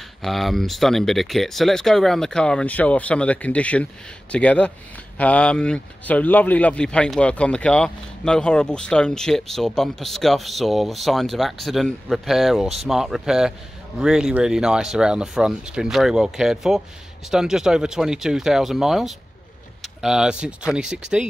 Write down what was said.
Stunning bit of kit. So let's go around the car and show off some of the condition together. So lovely, lovely paintwork on the car. No horrible stone chips or bumper scuffs or signs of accident repair or smart repair. Really, really nice around the front. It's been very well cared for. It's done just over 22,000 miles since 2016.